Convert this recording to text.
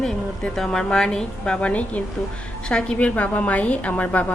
এই মুহূর্তে তো আমার মা নেই, বাবা নেই, কিন্তু সাকিবের বাবা মাই আমার বাবা।